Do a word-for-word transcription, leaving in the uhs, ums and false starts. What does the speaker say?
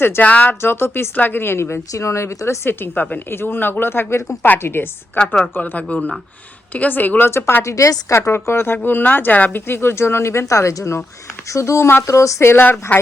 যার যত পিস লাগে নিয়ে নেবেন। চিননের ভিতরে সেটিং পাবেন। এই যে উন্নাগুলো থাকবে এরকম party dress, cutwork করা থাকবে উন্না, ঠিক আছে? এগুলো হচ্ছে party dress, cutwork করা থাকবে উন্না। যারা বিক্রি করার জন্য নেবেন তাদের জন্য, শুধুমাত্র সেলার ভাই।